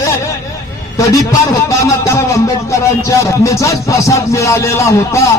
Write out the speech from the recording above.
तडीपार होताना त्या आंबेडकरांच्या घटनेचाच प्रसाद मिळालेला होता.